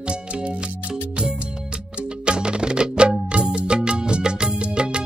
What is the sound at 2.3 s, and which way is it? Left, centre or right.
Music, right.